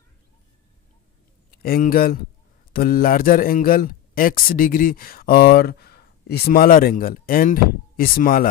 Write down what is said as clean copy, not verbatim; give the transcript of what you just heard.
angle, तो larger angle x degree और smaller angle and smaller.